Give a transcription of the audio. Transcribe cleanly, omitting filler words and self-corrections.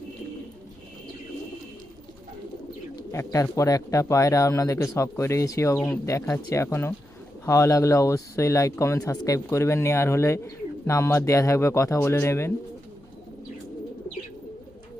একটার পর একটা পায়রা আপনাদেরকে শখ করিয়েছি এবং দেখাচ্ছি এখনও। ভালো লাগলে অবশ্যই like, comment, subscribe করবেন। নেওয়ার হলে নাম্বার দেওয়া থাকবে, কথা বলে নেবেন।